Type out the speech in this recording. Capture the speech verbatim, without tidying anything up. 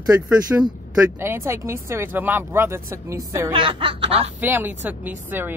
Take fishing? Take. They didn't take me serious, but my brother took me serious. My family took me serious.